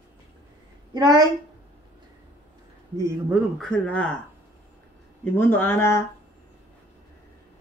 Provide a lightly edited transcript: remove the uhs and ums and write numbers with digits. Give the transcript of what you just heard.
이라이. 니 이거 먹으면 큰일 나. 니 뭔도 아나?